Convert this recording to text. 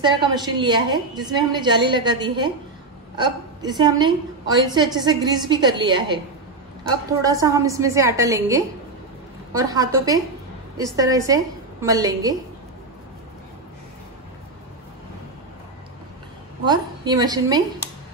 तरह का मशीन लिया है जिसमें हमने जाली लगा दी है। अब इसे हमने ऑयल से अच्छे से ग्रीस भी कर लिया है। अब थोड़ा सा हम इसमें से आटा लेंगे और हाथों पे इस तरह से मल लेंगे और ये मशीन में।